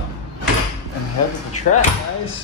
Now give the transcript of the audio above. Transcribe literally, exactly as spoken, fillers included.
And head to the track, guys.